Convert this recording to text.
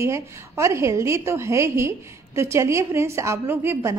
है और हेल्दी तो है ही। तो चलिए फ्रेंड्स, आप लोग भी बना।